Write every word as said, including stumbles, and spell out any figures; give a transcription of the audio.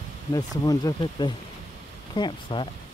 And there's someone's up at the campsite.